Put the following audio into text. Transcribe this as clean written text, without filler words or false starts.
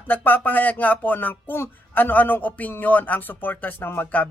Nagpapahayag nga po ng kung ano-anong opinion ang supporters ng magkabilang.